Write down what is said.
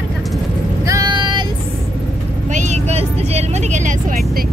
Girls by, girls तर जेलमध्ये गेले असं वाटतंय.